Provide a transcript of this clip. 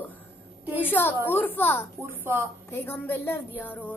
Uşak, Urfa. Urfa. Peygamberler diyarı.